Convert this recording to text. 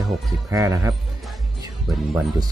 2565 นะครับ เป็นวันหยุด